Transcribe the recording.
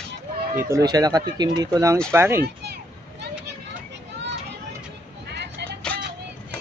Di tuloy siya nakatikim dito ng sparring.